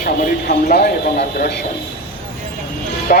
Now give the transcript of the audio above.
সামরিক হামলা এবং আগ্রাসন।